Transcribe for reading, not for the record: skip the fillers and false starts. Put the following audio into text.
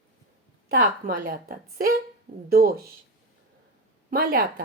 Так, малята, це дощ. Малята.